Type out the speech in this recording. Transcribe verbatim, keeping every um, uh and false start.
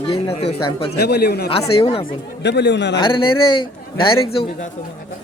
येईल ना तो सॅम्पल. डबल येऊ ना. असं येऊ ना आपण. डबल येऊन आला. अरे नाही रे, डायरेक्ट जाऊ. जातो मग आता.